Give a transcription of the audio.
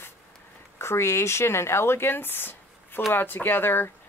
Creation and Elegance flew out together.